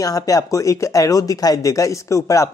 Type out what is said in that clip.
यहाँ पे आपको एक एरो दिखाई देगा, इसके ऊपर आपको।